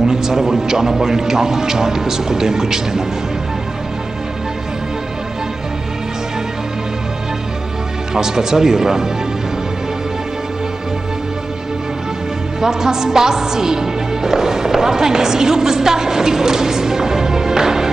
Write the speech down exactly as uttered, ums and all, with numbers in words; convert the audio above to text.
Ունենց արա, որ իմ ճանապարհին կյանքում չհանդիպես ու քո դեմքը չտենամ։ Հասկացա՞ր, Իռա։ Վարդան, սպասի։ Վարդան, ես իրոք վստահ եմ, որ ես։